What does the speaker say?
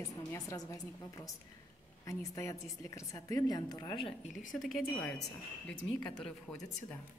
У меня сразу возник вопрос. Они стоят здесь для красоты, для антуража или все-таки одеваются людьми, которые входят сюда?